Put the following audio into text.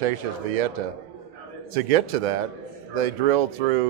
Cretaceous Villeta. To get to that, they drilled through